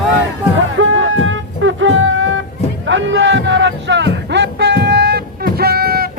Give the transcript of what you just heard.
धन्य आरक्षण.